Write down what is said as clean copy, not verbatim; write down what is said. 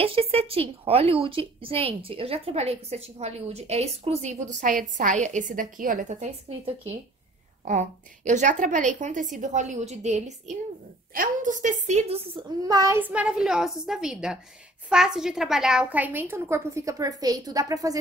Este cetim Hollywood, gente, eu já trabalhei com cetim Hollywood, é exclusivo do Saia de Saia, esse daqui, olha, tá até escrito aqui, ó. Eu já trabalhei com o tecido Hollywood deles e é um dos tecidos mais maravilhosos da vida. Fácil de trabalhar, o caimento no corpo fica perfeito, dá pra fazer